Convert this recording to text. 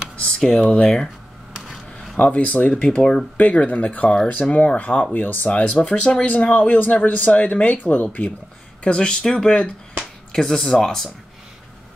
Scale there. Obviously, the people are bigger than the cars and more Hot Wheels size, but for some reason Hot Wheels never decided to make little people. Because they're stupid. Because this is awesome.